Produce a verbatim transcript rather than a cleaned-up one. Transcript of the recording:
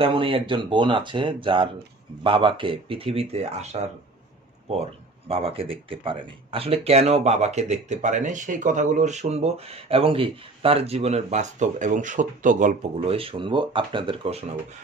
তেমনই একজন বোন আছে যার বাবাকে পৃথিবীতে আসার পর বাবাকে দেখতে পারেনি। আসলে কেন বাবাকে দেখতে পারেনি সেই কথাগুলো শুনবো এবং কি তার জীবনের বাস্তব এবং সত্য গল্পগুলোই শুনবো, আপনাদেরকেও শোনাবো।